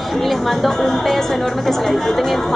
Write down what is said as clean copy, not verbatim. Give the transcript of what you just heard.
Y les mando un beso enorme, que se la disfruten en